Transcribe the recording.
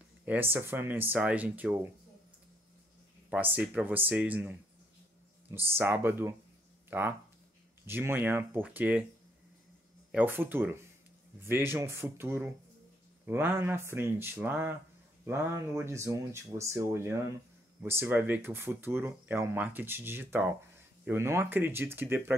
Essa foi a mensagem que eu passei para vocês no sábado, tá? De manhã, porque é o futuro. Vejam o futuro lá na frente, lá no horizonte, você olhando, você vai ver que o futuro é o marketing digital. Eu não acredito que dê para